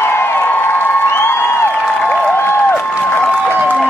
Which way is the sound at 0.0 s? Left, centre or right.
Left.